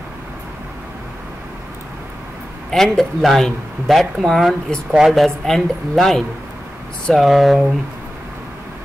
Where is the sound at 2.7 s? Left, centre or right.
Centre.